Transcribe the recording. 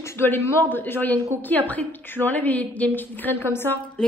Tu dois les mordre, genre il y a une coquille, après tu l'enlèves et il y a une petite graine comme ça.